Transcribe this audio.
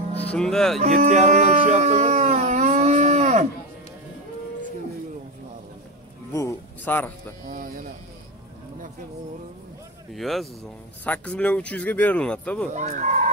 Shunda 7,5 dan tushyaptimi? Bu sariqda. Ha, yana bunaqa. Yo'q, 8 million 300 ga berilmadi bu.